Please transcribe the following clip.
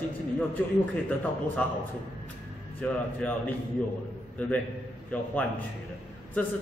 进去，你又可以得到多少好处？就要利诱了，对不对？就要换取了，这是。